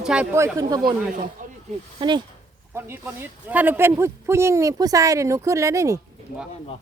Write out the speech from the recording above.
ชายโป้ยขึ้นข้างบนมาจ้ะ อันนี้ ก้อนนี้ก้อนนี้ ถ้าหนูเป็นผู้หญิงนี่ผู้ชายเนี่ยหนูขึ้นแล้วได้นี่ แม่นบ่